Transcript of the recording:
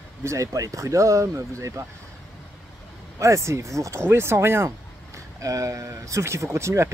Vous n'avez pas les prud'hommes, vous n'avez pas... Voilà, vous vous retrouvez sans rien. Sauf qu'il faut continuer à